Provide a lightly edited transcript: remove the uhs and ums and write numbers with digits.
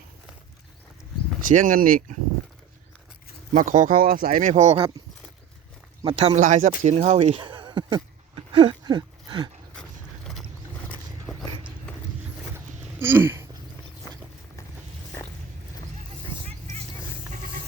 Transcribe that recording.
เสียเงินอีก มาขอเขาอาศัยไม่พอครับ มาทำลายทรัพย์สินเขาอีก